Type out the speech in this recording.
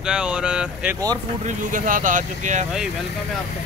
और एक और फूड रिव्यू के साथ आ चुके हैं। भाई welcome है आपका।